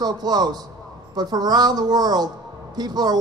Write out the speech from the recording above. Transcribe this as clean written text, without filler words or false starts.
So close, but from around the world, people are.